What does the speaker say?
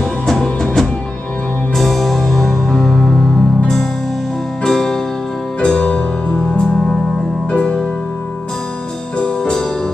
(no speech)